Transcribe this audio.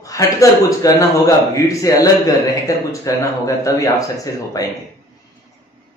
हटकर कुछ करना होगा, भीड़ से अलग रहकर कुछ करना होगा, तभी आप सक्सेस हो पाएंगे।